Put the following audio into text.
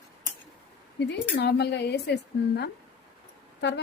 ఇది నార్మల్గా వేసేసుకుందాం. తర్వాత.